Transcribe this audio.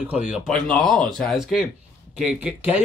Jodido. Pues no, o sea, es que hay.